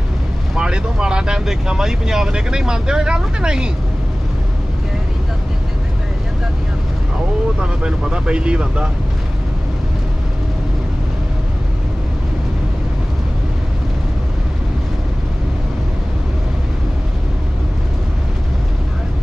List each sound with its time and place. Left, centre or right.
0.6 s speech: centre
7.6 s speech: centre